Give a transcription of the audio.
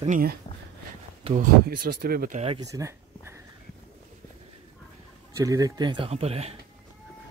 नहीं है, तो इस रास्ते पे बताया किसी ने। चलिए देखते हैं कहाँ पर है।